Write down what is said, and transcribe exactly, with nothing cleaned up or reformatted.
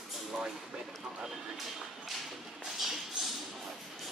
លយបេតក្នុងអត់។